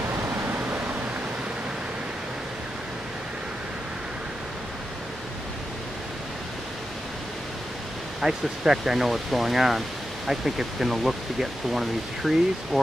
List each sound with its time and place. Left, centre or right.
0.2 s pink noise: right
8.2 s speech: centre